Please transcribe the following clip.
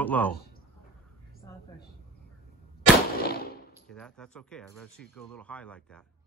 Low. It's not a fish. Okay, that's okay. I'd rather see it go a little high like that.